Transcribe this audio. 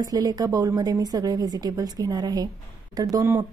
असलेल्या एका बाउलमध्ये मी सगळे व्हेजिटेबल्स घेणार आहे. तर दोन मोठे.